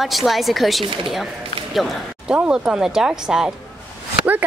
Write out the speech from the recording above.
Watch Liza Koshy's video. You'll know. Don't look on the dark side. Look